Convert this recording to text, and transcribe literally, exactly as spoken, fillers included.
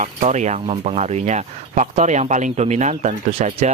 Faktor yang mempengaruhinya. Faktor yang paling dominan tentu saja.